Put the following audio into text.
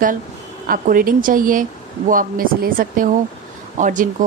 आपको रीडिंग चाहिए वो आप में से ले सकते हो, और जिनको।